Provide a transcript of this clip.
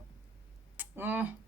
Oh.